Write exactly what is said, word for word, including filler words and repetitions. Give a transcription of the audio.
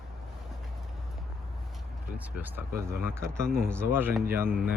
В принципі, ось так. Ось дверна карта. Ну, зауважень я не.